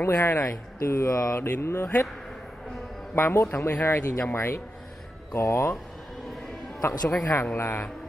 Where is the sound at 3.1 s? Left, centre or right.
Left.